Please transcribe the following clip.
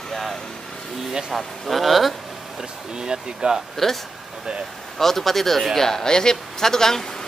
Ya, ininya satu, terus ininya tiga. Terus? Udah. Oh, tupat itu tiga. Oh, ya sip, satu Kang.